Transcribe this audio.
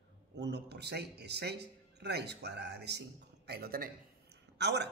1 por 6 es 6, raíz cuadrada de 5. Ahí lo tenemos. Ahora,